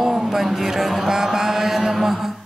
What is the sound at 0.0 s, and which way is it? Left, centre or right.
Mantra, centre.